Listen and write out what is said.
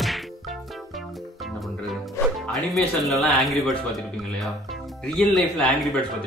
என்ன பண்றது? அனிமேஷன்லலாம் angry birds பார்த்துருப்பீங்க இல்லையா? ரியல் லைஃப்ல ஆங்கிரி பேர்ட்ஸ்.